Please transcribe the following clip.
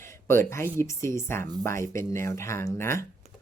เปิดไพ่ยิปซี3ใบเป็นแนวทางนะ